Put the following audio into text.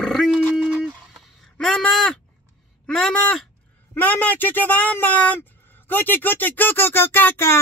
Ring. Mama, Mama, Mama, chicha bam bam. Gucci, gucci, go, go, go, caca.